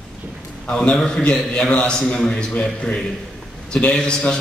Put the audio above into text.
I will never forget the everlasting memories we have created. Today is a special